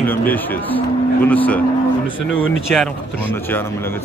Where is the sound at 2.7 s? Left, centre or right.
Centre.